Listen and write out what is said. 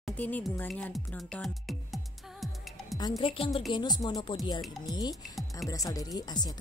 Nanti nih bunganya penonton. Anggrek yang bergenus monopodial ini berasal dari Asia